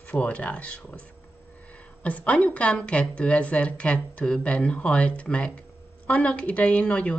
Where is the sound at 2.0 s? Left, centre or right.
Left.